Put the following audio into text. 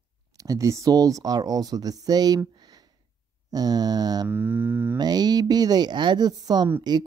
The soles are also the same. Maybe they added some